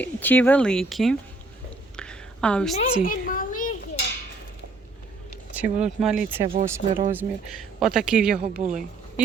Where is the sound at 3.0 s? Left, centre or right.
Left.